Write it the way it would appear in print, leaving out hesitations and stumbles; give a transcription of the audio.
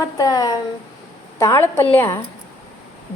ಮತ್ತು ತಾಳು ಪಲ್ಯ.